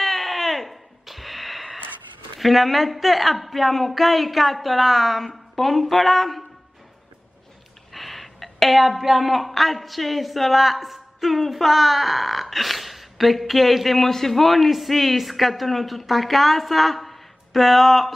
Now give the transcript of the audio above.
Finalmente abbiamo caricato la pompola e abbiamo acceso la stufa, perché i termosifoni si scattano tutta casa, però